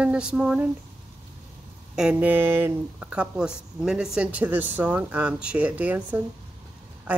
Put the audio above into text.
This morning, and then a couple of minutes into the song, I'm chair dancing. I